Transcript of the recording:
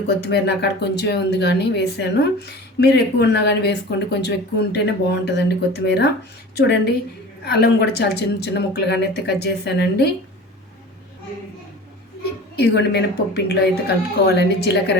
కొత్తిమీర నాకు కాడ కొంచెమే ఉంది కానీ వేసాను. మీరు ఎక్కువ ఉన్నా కానీ వేసుకోండి, కొంచెం ఎక్కువ ఉంటేనే బాగుంటుందండి కొత్తిమీర. చూడండి, అల్లం కూడా చాలా చిన్న చిన్న ముక్కలుగానే అయితే కట్ చేశానండి. ఇదిగోండి, మినపప్పు ఇంట్లో అయితే కలుపుకోవాలండి. జీలకర్ర.